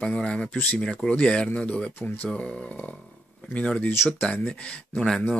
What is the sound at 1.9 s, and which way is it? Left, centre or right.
Speech, left.